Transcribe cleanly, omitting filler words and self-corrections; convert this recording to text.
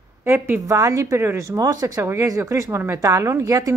Επιβάλλει περιορισμό στις εξαγωγές δύο κρίσιμων μετάλλων για την